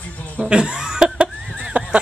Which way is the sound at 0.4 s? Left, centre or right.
Centre.